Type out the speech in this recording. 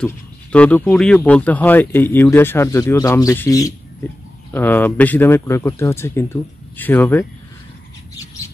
তদুপরি বলতে হয় এই ইউরিয়া সার যদিও দাম বেশি, বেশি দামে ক্রয় করতে হচ্ছে, কিন্তু সেভাবে।